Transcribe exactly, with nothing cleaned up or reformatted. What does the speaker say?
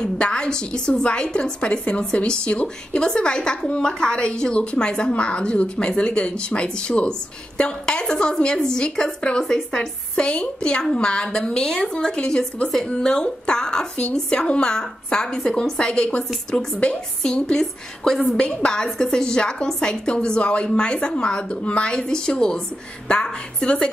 Isso vai transparecer no seu estilo e você vai estar com uma cara aí de look mais arrumado, de look mais elegante, mais estiloso. Então essas são as minhas dicas pra você estar sempre arrumada, mesmo naqueles dias que você não tá afim de se arrumar, sabe? Você consegue aí com esses truques bem simples, coisas bem básicas, você já consegue ter um visual aí mais arrumado, mais estiloso, tá? Se você